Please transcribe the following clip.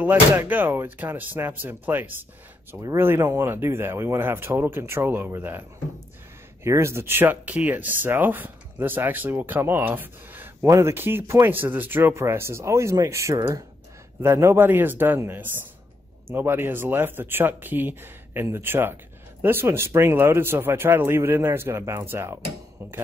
Let that go, it kind of snaps in place. So we really don't want to do that. We want to have total control over that. Here's the chuck key itself. This actually will come off. One of the key points of this drill press is always make sure that nobody has done this. Nobody has left the chuck key in the chuck. This one's spring loaded, so if I try to leave it in there, it's going to bounce out. Okay.